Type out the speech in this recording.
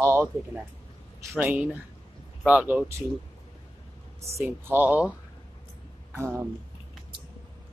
Taking a train, Fargo to St. Paul.